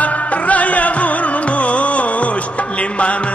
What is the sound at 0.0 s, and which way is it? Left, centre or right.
Music, left.